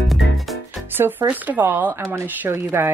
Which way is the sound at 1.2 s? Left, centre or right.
Right.